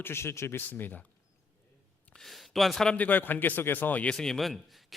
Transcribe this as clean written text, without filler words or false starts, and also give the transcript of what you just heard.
주실 줄 믿습니다. 또한 사람들과의 관계 속에서 예수님은